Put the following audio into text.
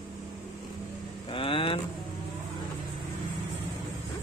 Kan.